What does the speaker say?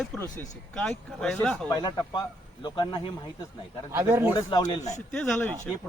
Process आहे, काय करायला हवं? पहिला टप्पा लोकांना हे माहीतच नाही, कारण Awareness. बोर्डच लावलेलं नाही. ते झालं विषय. ते.